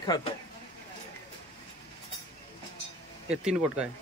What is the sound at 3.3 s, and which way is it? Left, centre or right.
Speech, centre.